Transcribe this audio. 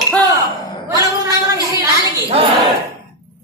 ହଁ। ବୋଲେ ଗୁରୁ ତାଙ୍କର ହେଇ ଲାଲ କି? ହଁ।